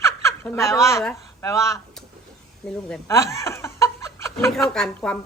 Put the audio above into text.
ความรักแปลว่าอะไรวะ แปลว่า ไม่รู้เหมือนกัน ไม่เข้ากันความ